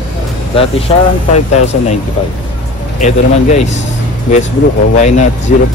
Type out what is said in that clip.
Dati siyang 5,095. Ito naman guys, Westbrook, oh, why not 0.